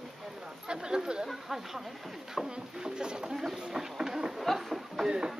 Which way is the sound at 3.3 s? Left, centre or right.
Centre.